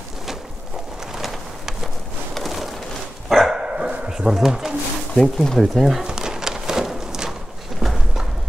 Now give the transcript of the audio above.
Proszę bardzo. Dzięki, do widzenia.